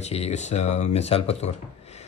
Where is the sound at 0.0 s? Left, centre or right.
Centre.